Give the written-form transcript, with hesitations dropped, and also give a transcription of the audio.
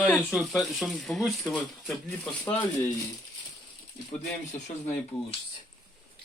Знаю, що вийде, от в теплі поставлю її і подивимося, що з неї вийде.